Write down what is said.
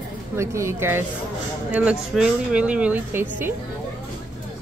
Look at you guys. It looks really, really, really tasty.